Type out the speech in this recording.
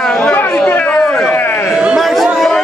Body bag! Make some noise.